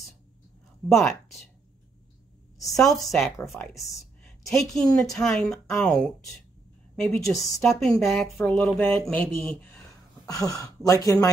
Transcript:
But self-sacrifice, taking the time out, maybe just stepping back for a little bit, maybe like in my